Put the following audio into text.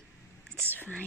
It's fine.